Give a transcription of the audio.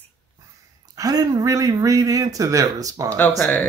I didn't really read into that response. Okay.